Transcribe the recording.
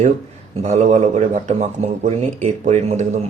হোক, ভালো ভালো করে ভাতটা মাখো মাখো করে নিই। এরপর এর মধ্যে কিন্তু